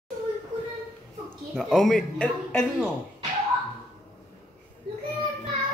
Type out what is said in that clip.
We couldn't forget. Naomi Eleanor. Look at that.